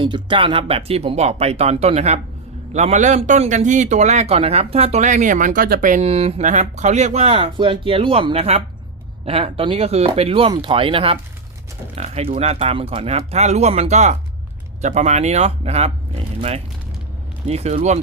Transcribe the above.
1.9 นะครับ แบบที่ผมบอกไปตอนต้นนะครับ เรามาเริ่มต้นกันที่ตัวแรกก่อนนะครับ ถ้าตัวแรกเนี่ยมันก็จะเป็นนะครับเขาเรียกว่าเฟืองเกียร์ร่วมนะครับ นะฮะตัวนี้ก็คือเป็นร่วมถอยนะครับ ให้ดูหน้าตามันก่อนนะครับ ถ้าร่วมมันก็ จะประมาณนี้เนาะนะครับนี่เห็นไหม นี่คือร่วม